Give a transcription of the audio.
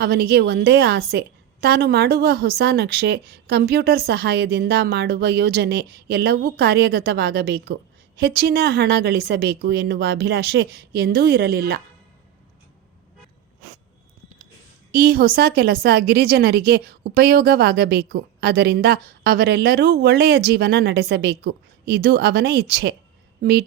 ಅವನಿಗೆ ಒಂದೇ ಆಸೆ, ತಾನು ಮಾಡುವ ಹೊಸ ನಕ್ಷೆ, ಕಂಪ್ಯೂಟರ್ ಸಹಾಯದಿಂದ ಮಾಡುವ ಯೋಜನೆ ಎಲ್ಲವೂ ಕಾರ್ಯಗತವಾಗಬೇಕು, ಹೆಚ್ಚಿನ ಹಣ ಗಳಿಸಬೇಕು ಎನ್ನುವ ಅಭಿಲಾಷೆ ಎಂದೂ ಇರಲಿಲ್ಲ. ಈ ಹೊಸ ಕೆಲಸ ಗಿರಿಜನರಿಗೆ ಉಪಯೋಗವಾಗಬೇಕು, ಅದರಿಂದ ಅವರೆಲ್ಲರೂ ಒಳ್ಳೆಯ ಜೀವನ ನಡೆಸಬೇಕು, ಇದು ಅವನ ಇಚ್ಛೆ.